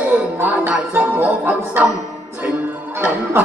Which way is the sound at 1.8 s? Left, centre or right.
Right.